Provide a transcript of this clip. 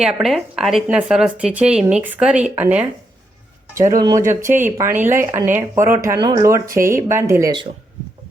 આપણે આ રીતના સરસથી છે એ મિક્સ કરી અને જરૂર મુજબ છે એ પાણી લઈ અને પરોઠાનો લોટ છે એ બાંધી લેશું.